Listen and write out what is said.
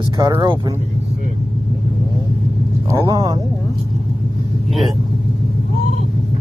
Just cut her open. Hold on. Yeah.